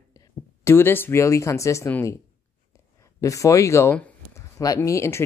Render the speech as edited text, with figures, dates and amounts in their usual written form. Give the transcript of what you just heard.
Do this really consistently. Before you go, let me introduce